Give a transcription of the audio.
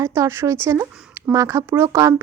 আর তর সইছে না, মাখা পুরো কমপ্লিট।